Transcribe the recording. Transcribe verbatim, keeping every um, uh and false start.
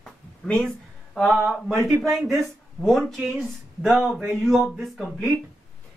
Means uh, multiplying this won't change the value of this complete.